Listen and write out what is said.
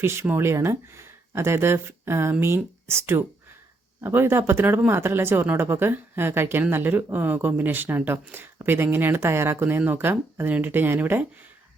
Fish മോളിയാണ്, അതായത് മീൻ stew. അപ്പോൾ ഇത് അപ്പത്തിനോടൊപ്പം മാത്രമല്ല ചോറിനോടൊപ്പമൊക്കെ കഴിക്കാനും നല്ലൊരു കോമ്പിനേഷനാണ് കേട്ടോ. അപ്പോൾ ഇതെങ്ങനെയാണ് തയ്യാറാക്കുന്നതെന്ന് നോക്കാം. അതിന് വേണ്ടിയിട്ട് ഞാനിവിടെ